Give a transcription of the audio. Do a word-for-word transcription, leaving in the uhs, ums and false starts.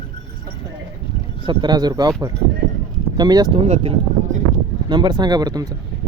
सत्तर हजार रुपये ऑफर, कमी जास्त होऊन जातील. नंबर सांगा बरं तुमचा.